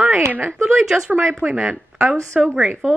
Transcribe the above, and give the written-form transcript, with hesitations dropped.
Literally just for my appointment. I was so grateful.